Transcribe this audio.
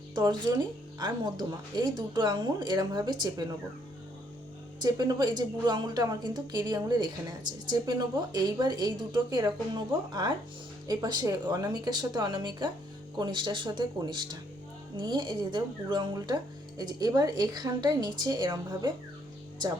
তর্জনী আর মধ্যমা এই দুটো আঙুল এরমভাবে চেপে নেবো, চেপে নেবো। এই যে বুড়ো আঙুলটা আমার কিন্তু কেরি আঙুলের এখানে আছে, চেপে নেবো। এইবার এই দুটোকে এরকম নেবো, আর এই পাশে অনামিকার সাথে অনামিকা, কনিষ্ঠার সাথে কনিষ্ঠা নিয়ে এই যে বুড়ো আঙুলটা এই যে এবার এখানটায় নিচে এরমভাবে চাপ।